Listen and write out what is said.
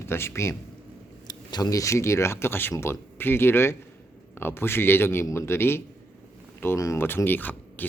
다시피 전기 실기를 합격하신 분, 필기를 보실 예정인 분들이 또는 뭐 전기 각